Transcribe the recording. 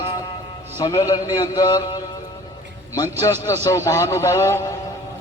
સંમેલનની અંદર મંચસ્થ સૌ મહાનુભાવો.